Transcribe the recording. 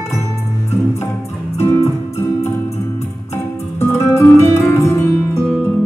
(no speech)